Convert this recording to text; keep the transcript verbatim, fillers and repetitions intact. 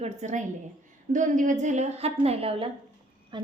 इकडचं राहिले. दोन दिवस झालं हात नाही लावला. आणि.